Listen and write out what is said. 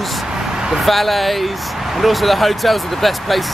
The valets, and also the hotels are the best places.